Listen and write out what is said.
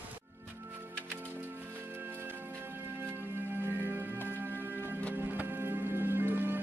And